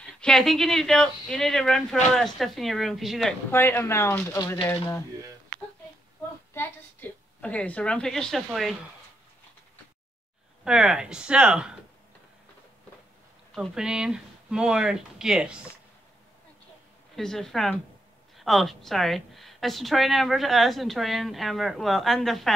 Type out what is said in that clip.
Okay, I think you need to run put all that stuff in your room because you got quite a mound over there in the... Yeah. Okay, well, that just do. Okay, so run put your stuff away. All right, so opening more gifts. Okay. Who's it from? Oh, sorry. That's from Tori and Amber to us, and Tori and Amber, well, and the family.